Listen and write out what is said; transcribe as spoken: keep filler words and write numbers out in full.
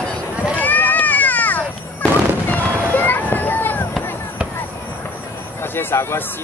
那些傻瓜。